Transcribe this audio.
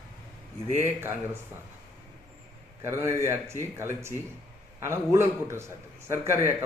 இதே காங்கிரஸ் தான் கருணாநிதி ஆட்சி கலைச்சி, ஆனால் ஊழல் குற்றச்சாட்டு சர்க்காரியா.